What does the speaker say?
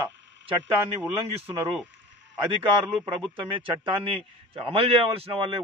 చట్టాన్ని ఉల్లంఘిస్తున్నారు. అధికారులు, ప్రభుత్వమే చట్టాన్ని అమలు చేయవలసిన వాళ్ళే.